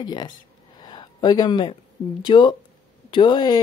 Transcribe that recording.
Óiganme, yo he